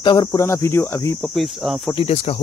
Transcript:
हफ्ता भर पुराना वीडियो अभी 40 डेज का।